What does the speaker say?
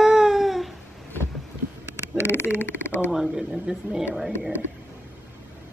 Let me see. Oh my goodness, this man right here.